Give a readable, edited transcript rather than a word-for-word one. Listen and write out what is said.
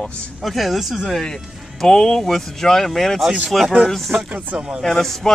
Okay, this is a bull with giant manatee flippers and a spider.